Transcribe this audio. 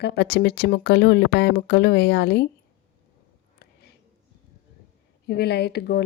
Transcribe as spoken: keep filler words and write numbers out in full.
ఇంకా పచ్చిమిర్చి ముక్కలు, ఉల్లిపాయ ముక్కలు వేయాలి. ఇవి లైట్ గోల్డ్.